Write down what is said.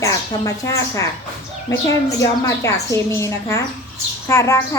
จากธรรมชาติค่ะ ไม่ใช่ย้อมมาจากเคมีนะคะ ค่ะราคา